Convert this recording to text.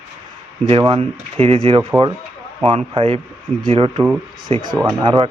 01304150261। আরও।